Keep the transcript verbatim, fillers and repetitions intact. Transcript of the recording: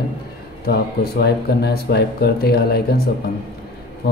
तो आपको स्वाइप करना है, स्वाइप करते ही all icons open.